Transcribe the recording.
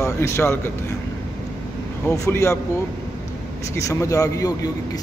Install करते हैं। Hopefully आपको इसकी समझ आ गई होगी किस।